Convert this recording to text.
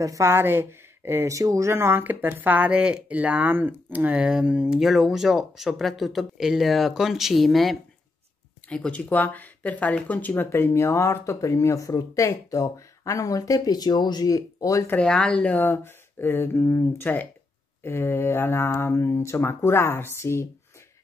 Per fare, si usano anche per fare io lo uso soprattutto il concime, eccoci qua, per fare il concime per il mio orto, per il mio fruttetto. Hanno molteplici usi oltre al, cioè, alla, insomma, curarsi.